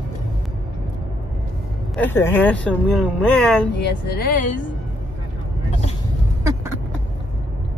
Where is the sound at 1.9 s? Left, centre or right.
Centre.